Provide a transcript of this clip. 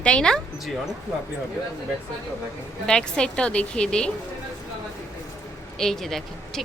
তাই না? জি, অনেক ফ্লাফি হবে। ব্যাক সাইডটাও দেখেন। ব্যাক সাইডটাও দেখিয়ে দিই। এই যে দেখেন, ঠিক।